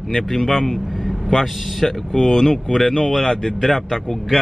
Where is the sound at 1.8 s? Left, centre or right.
Centre.